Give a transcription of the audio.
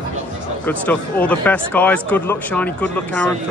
Good stuff. All the best, guys. Good luck, Shiny. Good luck, Aaron, for